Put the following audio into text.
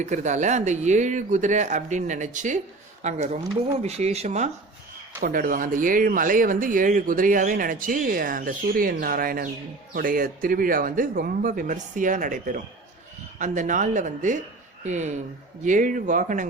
இருக்கிறதால அந்த 7 குதிரை அப்படின்னு நினச்சி அங்கே ரொம்பவும் விசேஷமாக கொண்டாடுவாங்க. அந்த 7 மலையை வந்து 7 குதிரையாகவே நினச்சி அந்த சூரியன் நாராயணனுடைய திருவிழா வந்து ரொம்ப விமர்சையாக நடைபெறும். அந்த நாளில் வந்து 7 வாகனங்கள்.